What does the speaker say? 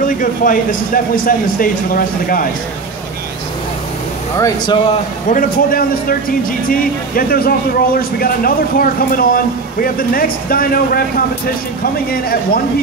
Really good fight. This is definitely setting the stage for the rest of the guys. All right, so we're gonna pull down this 13 GT, get those off the rollers. We got another car coming on. We have the next dynorev competition coming in at 1